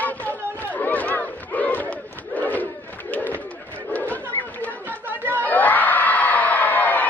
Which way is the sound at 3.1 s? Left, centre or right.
Left.